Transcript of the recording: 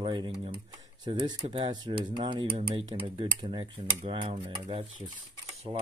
Them. So this capacitor is not even making a good connection to ground there. That's just